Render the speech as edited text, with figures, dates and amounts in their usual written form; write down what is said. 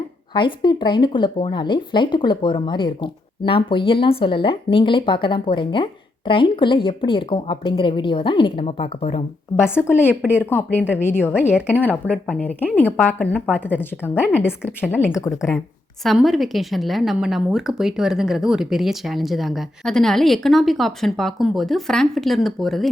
High speed ட்ரெயினுக்குள்ளே போனாலே ஃப்ளைட்டுக்குள்ளே போகிற மாதிரி இருக்கும். நான் பொய்யெல்லாம் சொல்லலை, நீங்களே பார்க்க தான் போகிறீங்க. ட்ரெயின்குள்ளே எப்படி இருக்கும் அப்படிங்கிற வீடியோ தான் இன்றைக்கி நம்ம பார்க்க போகிறோம். பஸ்ஸுக்குள்ளே எப்படி இருக்கும் அப்படின்ற வீடியோவை ஏற்கனவே நான் அப்லோட் பண்ணியிருக்கேன். நீங்கள் பார்க்கணுன்னா பார்த்து தெரிஞ்சுக்கோங்க. நான் டிஸ்கிரிப்ஷனில் லிங்க் கொடுக்குறேன். சம்மர் வெக்கேஷனில் நம்ம நம்ம ஊருக்கு போயிட்டு வரதுங்கிறது ஒரு பெரிய சேலஞ்சு தாங்க. அதனால எக்கனாமிக் ஆப்ஷன் பார்க்கும்போது ஃப்ராங்க்ஃபர்ட்லேருந்து போகிறது.